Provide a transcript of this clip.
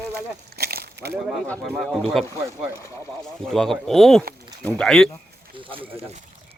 ดูครับ ดูตัวครับโอ้น้องใหญ่